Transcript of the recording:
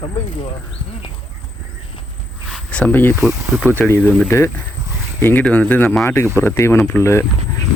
சம்பங்கி பூச்செடி இது வந்துட்டு எங்கிட்ட வந்துட்டு இந்த மாட்டுக்கு போகிற தீவன புல்.